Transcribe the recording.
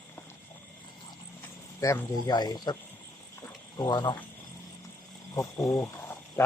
แต้มใหญ่ๆสัก ตัวเนาะ พอปู